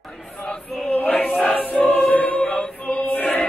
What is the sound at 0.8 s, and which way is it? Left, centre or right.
Choir, left.